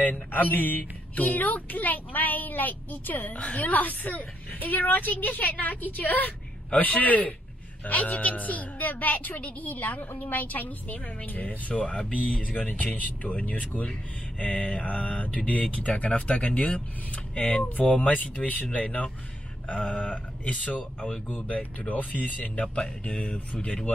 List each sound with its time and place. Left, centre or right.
0.0 s speech: left
3.3 s speech: left
3.6 s a woman's voice: left
11.9 s speech: left
13.7 s speech: left
18.9 s speech: left